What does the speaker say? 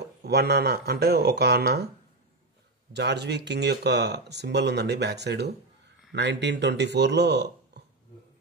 1 అనా అంటే ఒక అన్న. జార్జ్ వి కింగ్ యొక్క సింబల్ ఉందండి బ్యాక్ సైడ్. 1924లో.